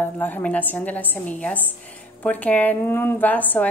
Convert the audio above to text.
la germinación de las semillas, porque en un vaso.